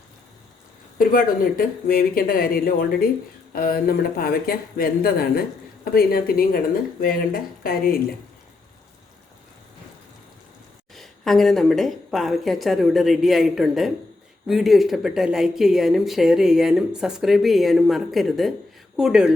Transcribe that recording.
ഒരുപാടൊന്നും ഇട്ട് വേവിക്കേണ്ട കാര്യമില്ല. ഓൾറെഡി നമ്മുടെ പാവയ്ക്ക വെന്തതാണ്. അപ്പോൾ ഇതിനകത്ത് ഇനിയും കിടന്ന് വേകേണ്ട കാര്യമില്ല. അങ്ങനെ നമ്മുടെ പാവയ്ക്ക അച്ചാർ ഇവിടെ റെഡി ആയിട്ടുണ്ട്. വീഡിയോ ഇഷ്ടപ്പെട്ടാൽ ലൈക്ക് ചെയ്യാനും ഷെയർ ചെയ്യാനും സബ്സ്ക്രൈബ് ചെയ്യാനും മറക്കരുത്. കൂടെയുള്ള